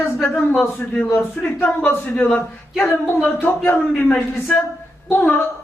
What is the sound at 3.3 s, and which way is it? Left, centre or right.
Speech, left.